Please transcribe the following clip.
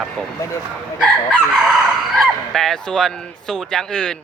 ครับผม ไม่ได้ขอคุยเขานะครับ แต่ส่วนสูตรอย่างอื่น